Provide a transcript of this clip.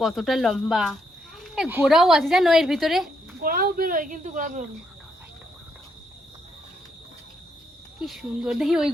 কতটা লম্বা। গোড়াও আছে জানো এর ভিতরে। গোড়াও বেরোয়, কিন্তু গোড়া বেরোয়। কি সুন্দর, দেখি ওই।